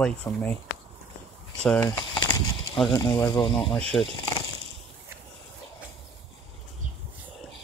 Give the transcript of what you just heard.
Away from me, so I don't know whether or not I should.